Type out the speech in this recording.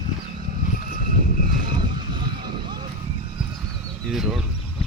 ఇది రోడ్డు.